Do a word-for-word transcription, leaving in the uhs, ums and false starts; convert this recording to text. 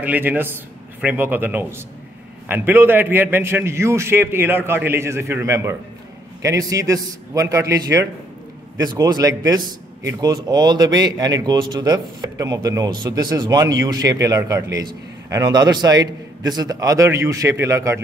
Cartilaginous framework of the nose. And below that we had mentioned U-shaped alar cartilages, if you remember. Can you see this one cartilage here? This goes like this. It goes all the way and it goes to the septum of the nose. So this is one U-shaped alar cartilage. And on the other side, this is the other U-shaped alar cartilage.